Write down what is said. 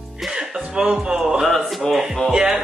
A spoonful. Not a spoonful. Yes.